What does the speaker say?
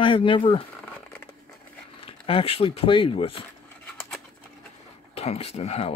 I have never actually played with tungsten.